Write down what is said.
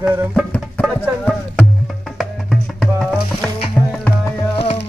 गरम। अच्छा। बाबू।